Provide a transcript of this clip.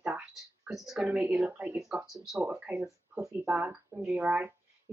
That, because it's going to make you look like you've got some sort of kind of puffy bag under your eye.